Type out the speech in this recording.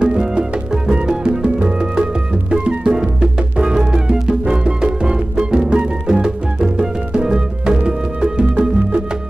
(no speech)